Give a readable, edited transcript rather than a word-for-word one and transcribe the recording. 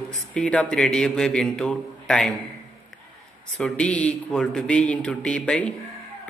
Speed of the radio wave into time. So d equal to v into t by